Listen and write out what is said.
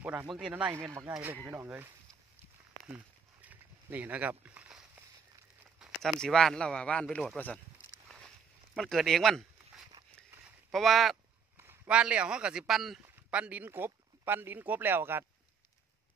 พุ้นน่ะ เบิ่งที่ในเม็ดบักใหญ่เลยพี่น้องเอ้ย นี่นะครับ ซ้ำสิหว่าน ลาวว่าหว่านไปโลดว่าซั่น มันเกิดเองมัน เพราะว่าหว่านแล้วเฮาก็สิปั่นดินกลบ ปั่นดินกลบแล้วก็